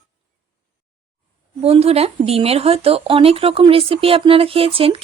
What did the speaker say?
বন্ধুরা, ডিমের হয়তো অনেক রকম রেসিপি আপনারা খেয়েছেন।